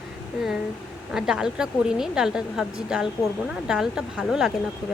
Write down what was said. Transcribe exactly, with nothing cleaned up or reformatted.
হ্যাঁ, আর ডালটা করিনি, ডালটা ভাবছি ডাল করবো না, ডালটা ভালো লাগে না খুব।